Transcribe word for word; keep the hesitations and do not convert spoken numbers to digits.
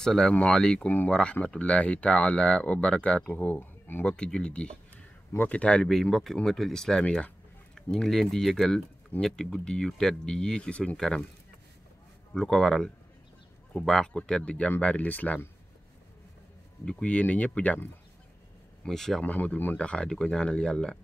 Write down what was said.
Asalaamaaleykum wa rahmatullahi taala wa barakaatuhu. Mbokki jullit yi, mbokki taalibe yi, mbokki ummatul islaamiya, ñu ngi leen di yëgal ñetti guddi yu tedd yii ci suñ kanam. Lu ko waral, ku baax, ku tedd, jàmbaari lislaam, di ku yéene ñëpp jàmm, muy Cheikh Mahamadul Muntaxa, di ko ñaanal Yàlla.